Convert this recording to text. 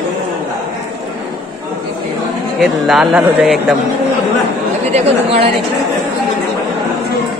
ये लाल लाल हो जाएगा एकदम। अभी देखो धुआं नहीं।